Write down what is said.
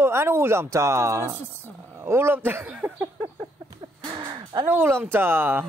Anu ulam cha. Ulam cha. Anu ulam cha.